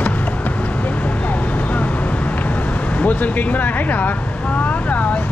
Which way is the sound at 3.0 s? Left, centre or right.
Left.